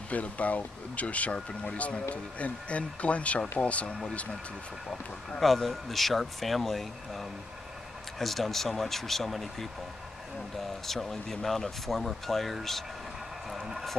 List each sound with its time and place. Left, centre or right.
0.1 s speech: left
5.4 s speech: centre
10.9 s speech: centre